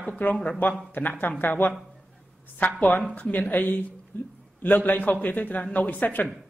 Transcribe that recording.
គ្រប់គ្រងរបស់គណៈកម្មការវត្តសហព័ន្ធគ្មានអីលើកលែងខុសគេទេ គេថា no exception។